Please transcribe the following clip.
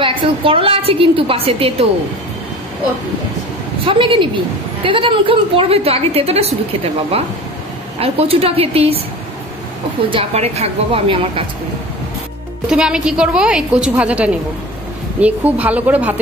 একসাথে করলা আছে কিন্তু পাশে, তেতো। ও ঠিক আছে, সব মেখে নিবি। তেতোটা মুখে পড়বে তো, আগে তেতোটা শুধু খেতে বাবা, আর কচুটা খেতিস। ও যা পারে খাক বাবা, আমি আমার কাজ করি। প্রথমে আমি কি করব, এই কচু ভাজাটা নেব, নিয়ে খুব ভালো করে ভাতে।